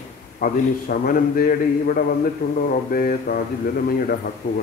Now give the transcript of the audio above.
അതിന് ശമനം തേടി ഇവിടെ വന്നിട്ടുണ്ട് റബ്ബേ. താജുൽ ഉലമയുടെ ഹക്കുകൾ.